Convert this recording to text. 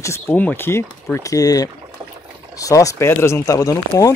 Espuma aqui, porque só as pedras não estavam dando conta.